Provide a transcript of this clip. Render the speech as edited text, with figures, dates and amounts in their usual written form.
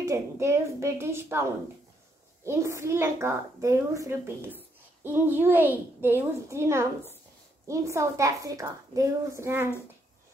Britain, they use British pound. In Sri Lanka, they use rupees. In UAE, they use dirhams. In South Africa, they use rand.